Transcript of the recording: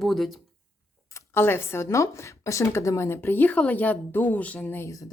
Будуть. Але все одно машинка до мене приїхала, я дуже нею задоволена.